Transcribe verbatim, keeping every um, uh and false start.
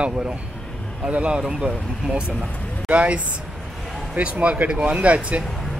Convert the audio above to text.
வரும். அதெல்லாம் ரொம்ப மோசம்தான். காய்ஸ், ஃபிஷ் மார்க்கெட்டுக்கு வந்தாச்சு.